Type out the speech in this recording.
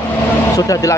Sudah.